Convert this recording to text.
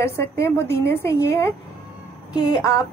कर सकते हैं। पुदीने से ये है कि आप।